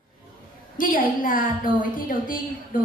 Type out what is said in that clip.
Như vậy là đội thi đầu tiên, đội.